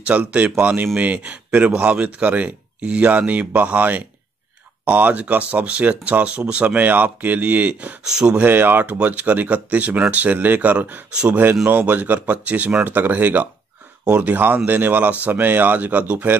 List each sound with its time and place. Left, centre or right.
0.0 s speech: right
8.0 s speech: centre
8.4 s speech: right
8.8 s speech: right